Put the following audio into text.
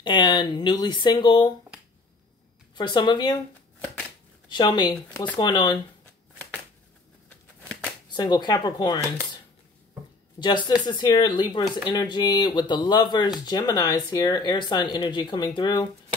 And newly single for some of you. Show me what's going on. Single Capricorns. Justice is here. Libra's energy with the Lovers. Gemini's here. Air sign energy coming through.